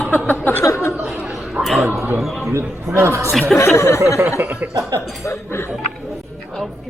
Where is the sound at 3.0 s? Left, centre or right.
Right.